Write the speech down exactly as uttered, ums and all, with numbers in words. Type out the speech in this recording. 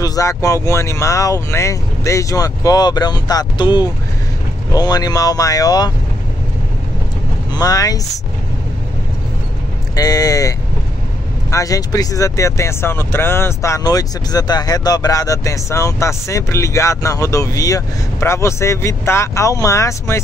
Cruzar com algum animal, né? Desde uma cobra, um tatu ou um animal maior. Mas é, a gente precisa ter atenção no trânsito. À noite você precisa estar redobrada a atenção, tá sempre ligado na rodovia, para você evitar ao máximo.